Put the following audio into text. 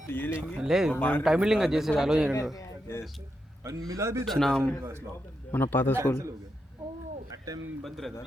లేదు, మేము టైమింగ్ అది చేసేది ఆలోచన. వచ్చినాం మన పాత స్కూల్. टाइम बंद रहता।